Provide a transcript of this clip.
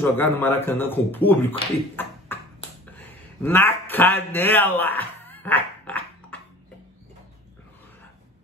Jogar no Maracanã com o público. Na canela!